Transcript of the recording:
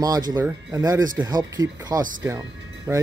Modular, and that is to help keep costs down, right?